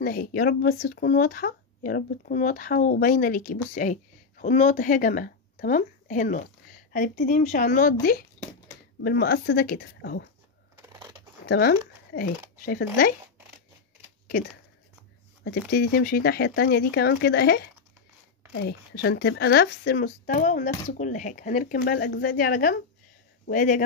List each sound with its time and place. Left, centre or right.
0.0 s speech: left
10.8 s a sound: centre
11.4 s speech: left
15.4 s a man's voice: left